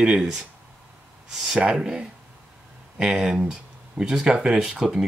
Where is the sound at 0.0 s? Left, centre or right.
Centre.